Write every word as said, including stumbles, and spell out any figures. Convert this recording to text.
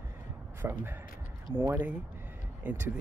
From morning into the